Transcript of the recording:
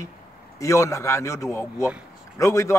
Yonaga nĩ ũndũ wa ũguo. Rĩu ithe.